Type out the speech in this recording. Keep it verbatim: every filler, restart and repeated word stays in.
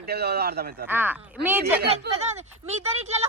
అర్థమవుతుంది. ఆ, మీ ఇద్దరు మీ ఇద్దరు ఇట్లా.